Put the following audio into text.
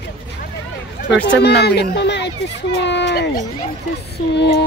First time namin. Mama, it's a swan. It's a swan.